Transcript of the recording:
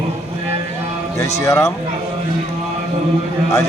જય સિયારામ. આજે